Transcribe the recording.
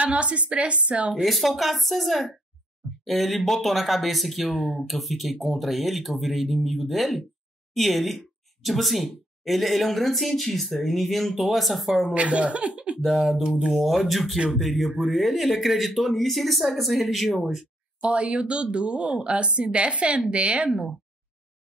A nossa expressão. Esse foi o caso do Cezé. Ele botou na cabeça que eu fiquei contra ele, que eu virei inimigo dele. E ele, tipo assim, ele é um grande cientista. Ele inventou essa fórmula do ódio que eu teria por ele. Ele acreditou nisso e ele segue essa religião hoje. Ó, e o Dudu, assim, defendendo.